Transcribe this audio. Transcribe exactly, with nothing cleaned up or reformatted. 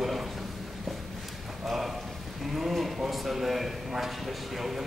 Uh, nu o să le mai citesc și eu, ele.